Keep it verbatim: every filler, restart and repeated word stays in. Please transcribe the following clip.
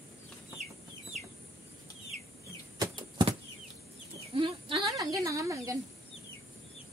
Angan mangan angan mangan.